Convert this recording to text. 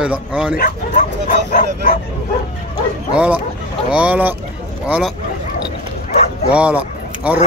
هاني. Voilà voilà voilà voilà.